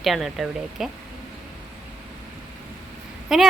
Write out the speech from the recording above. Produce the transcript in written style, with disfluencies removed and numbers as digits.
ആണ് കേട്ടോ ഇവിടെയൊക്കെ. അങ്ങനെ.